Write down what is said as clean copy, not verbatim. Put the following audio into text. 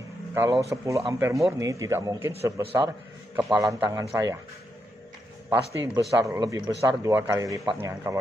Kalau 10 ampere murni tidak mungkin sebesar kepalan tangan saya. Pasti besar, lebih besar dua kali lipatnya kalau